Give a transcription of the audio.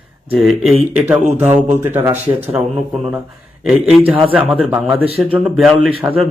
যে এটা উধাও বলতে এটা রাশিয়া ছাড়া অন্য কোনো না। এই জাহাজে আমাদের বাংলাদেশের জন্য 42,000।